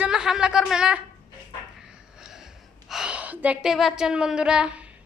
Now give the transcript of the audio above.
জন্য হামলা করবে না। দেখতেই পাচ্ছেন বন্ধুরা।